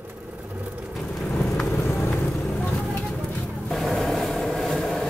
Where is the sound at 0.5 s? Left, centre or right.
Right.